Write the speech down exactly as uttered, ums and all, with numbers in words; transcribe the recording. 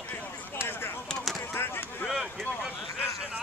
Good. Get in a good position.